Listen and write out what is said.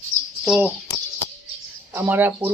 તો અમારા પૂર્વ.